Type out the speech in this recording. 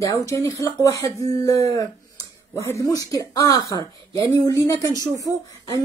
عاوتاني خلق واحد المشكل آخر، يعني ولينا كنشوفوا.